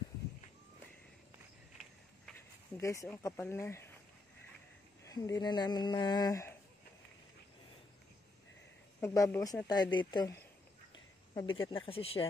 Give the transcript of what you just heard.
Guys, ang kapal na. Hindi na namin magbabawas na tayo dito. Mabigat na kasi siya.